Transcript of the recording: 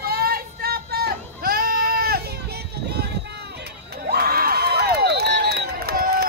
Stop it!